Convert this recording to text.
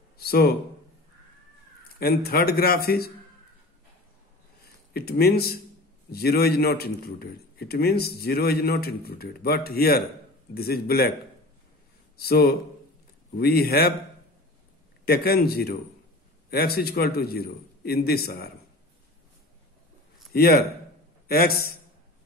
So, and third graph is, it means 0 is not included. It means 0 is not included. But here, this is black. So, we have taken 0, x is equal to 0 in this arm. Here, x